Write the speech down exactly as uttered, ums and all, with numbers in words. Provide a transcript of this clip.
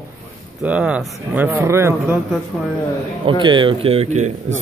Тас, my friend. Don't touch my. Uh, Okay, okay, okay.